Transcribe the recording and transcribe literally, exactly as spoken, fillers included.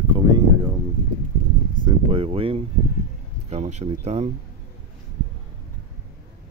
מקומי, היום עושים פה אירועים כמה שניתן.